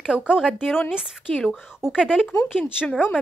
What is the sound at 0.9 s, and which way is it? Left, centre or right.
Speech, centre.